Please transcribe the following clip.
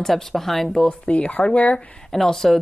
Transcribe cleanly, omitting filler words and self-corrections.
Concepts behind both the hardware and also